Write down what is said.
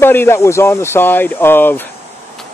Anybody that was on the side of